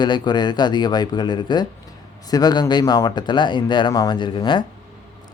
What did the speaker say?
விலை குறையிறதுக்கு அதிக வாய்ப்புகள் இருக்குது. சிவகங்கை மாவட்டத்தில் இந்த இடம் அமைஞ்சிருக்குங்க.